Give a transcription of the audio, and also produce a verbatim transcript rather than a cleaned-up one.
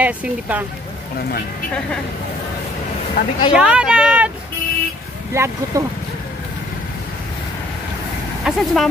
Yes, hindi pa. Ako naman. Tabi kayo. Shout out! Vlog ko to. Asan si Mama?